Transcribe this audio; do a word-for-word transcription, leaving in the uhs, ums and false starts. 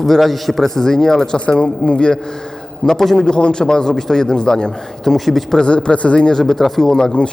Wyrazić się precyzyjnie, ale czasem mówię, na poziomie duchowym trzeba zrobić to jednym zdaniem. I to musi być precyzyjne, żeby trafiło na grunt.